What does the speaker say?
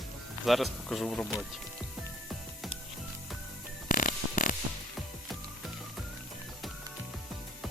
Зараз покажу в роботі.